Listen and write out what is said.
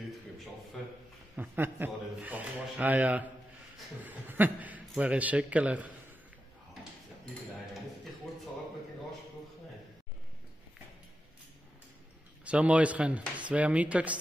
Ich bin am Arbeiten. Zwar nicht auf die Kaffeemaschine. Ah ja. Wäre es schöckelig. Ja, irgendeiner muss die Kurzarbeit in Anspruch nehmen. So, Mäuschen, es wäre Mittagszeit.